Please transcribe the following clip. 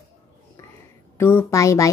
2 pi by.